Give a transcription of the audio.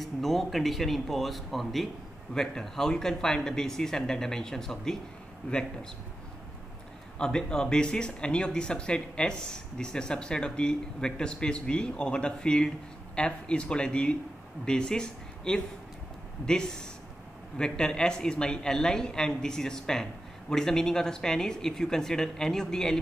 No condition imposed on the vector. How you can find the basis and the dimensions of the vectors? A basis, any of the subset S, this is a subset of the vector space V over the field F is called as the basis. If this vector S is my Li and this is a span. What is the meaning of the span is, if you consider any of the